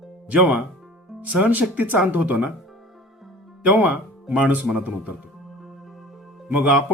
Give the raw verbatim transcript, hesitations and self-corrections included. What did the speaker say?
जेव्हा सहनशक्तीचा अंत होतो ना, तेव्हा माणूस मनातून उतरतो. मग आपण.